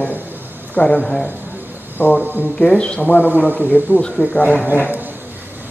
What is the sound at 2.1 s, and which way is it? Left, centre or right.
Speech, right.